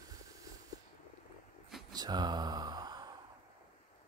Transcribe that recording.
자.